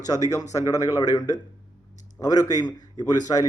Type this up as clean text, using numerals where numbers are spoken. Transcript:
കുറച്ചധികം സംഘടനകൾ അവിടെയുണ്ട്. അവരൊക്കെയും ഇപ്പോൾ ഇസ്രായേലി